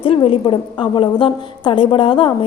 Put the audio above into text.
வெளிப்படும். அவ்வளவுதான். தடைபடாத.